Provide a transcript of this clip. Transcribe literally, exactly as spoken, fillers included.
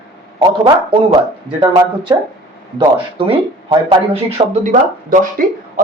অথবা অনুবাদ, যেটার মার্ক হচ্ছে দশ। তুমি হয় পারিভাষিক শব্দ দিবা দশটি।